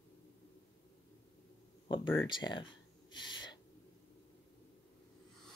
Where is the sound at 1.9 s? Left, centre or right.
Centre.